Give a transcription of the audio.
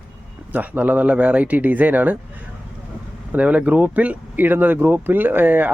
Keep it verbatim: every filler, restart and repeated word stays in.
ആ നല്ല നല്ല വെറൈറ്റി ഡിസൈനാണ്. അതേപോലെ ഗ്രൂപ്പിൽ ഇടുന്നത്, ഗ്രൂപ്പിൽ.